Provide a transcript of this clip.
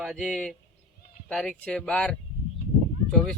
આજે તારીખ છે 12/24.